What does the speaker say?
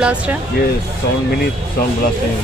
Blast है? ये sound, mini sound blast है।